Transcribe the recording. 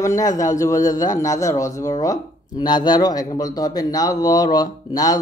না, জাল জবর জা, নাজা র জবর র, নাজার। এখানে বলতে হবে নাযর, না।